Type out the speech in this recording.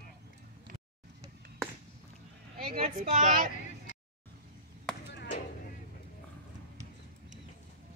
Hey, good spot.